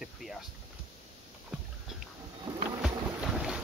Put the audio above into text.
Piastri.